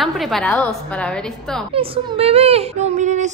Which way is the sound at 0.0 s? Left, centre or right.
Centre.